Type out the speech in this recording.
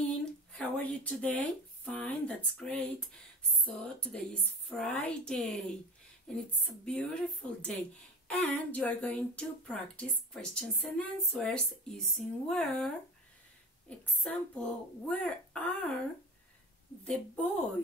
How are you today? Fine, that's great. So today is Friday and it's a beautiful day. And you are going to practice questions and answers using where. Example, where are the boys?